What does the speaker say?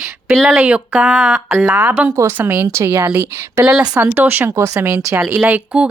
పిల్లల యొక్క లాభం కోసం ఏం చేయాలి, పిల్లల సంతోషం కోసం ఏం చేయాలి, ఇలా ఎక్కువ.